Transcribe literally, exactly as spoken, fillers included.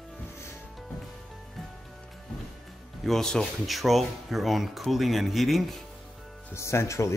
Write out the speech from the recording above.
You also control your own cooling and heating. It's a central